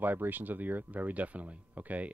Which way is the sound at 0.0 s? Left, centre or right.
Right.